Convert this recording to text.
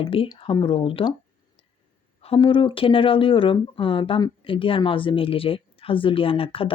Bir hamur oldu. Hamuru kenara alıyorum. Ben diğer malzemeleri hazırlayana kadar.